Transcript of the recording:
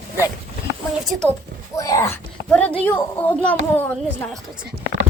Так, мені в топ. Ой, передаю одному, не знаю, хто це.